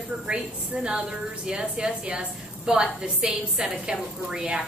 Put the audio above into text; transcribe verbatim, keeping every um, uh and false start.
Different rates than others, yes, yes, yes, but the same set of chemical reactions.